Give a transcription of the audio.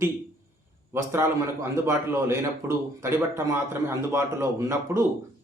వస్త్రాలు మనకు అందుబాటులో లేనప్పుడు, తడిబట్ట మాత్రమే అందుబాటులో ఉన్నప్పుడు.